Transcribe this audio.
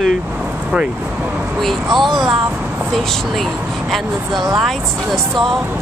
2, 3. We all love Fish Lee and the lights, the song.